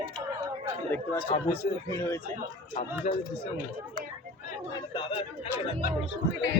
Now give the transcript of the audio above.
দেখতে পাচ্ছ প্রচুর ভিড় হয়েছে। 26শে ডিসেম্বর।